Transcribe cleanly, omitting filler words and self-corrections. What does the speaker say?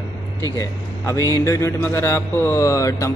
ठीक है। अभी इंडो यूनिट में अगर आप।